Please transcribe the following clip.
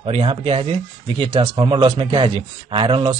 और यहाँ पे क्या है जी, देखिए ट्रांसफार्मर लॉस में क्या है जी, आयरन लॉस।